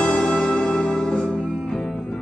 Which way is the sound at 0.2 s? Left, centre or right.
Centre.